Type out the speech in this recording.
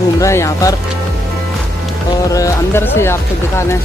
घूम रहे हैं यहाँ पर और अंदर से आपको दिखा दें।